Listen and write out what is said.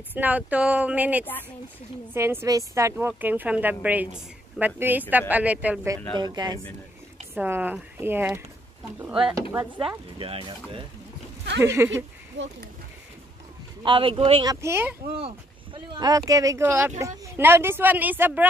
It's now 2 minutes since we start walking from the bridge. But we stop a little bit there, guys. So, yeah. What's that? You're going up there? Are we going up here? Oh. Okay, we go up there. Now this one is a